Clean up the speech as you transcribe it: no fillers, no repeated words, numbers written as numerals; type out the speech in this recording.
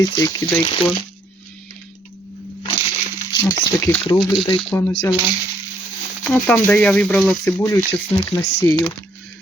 Дивіться, який дайкон. Ось такий круглий дайкон взяла. Ну, там, де я вибрала цибулю і чесник, насію.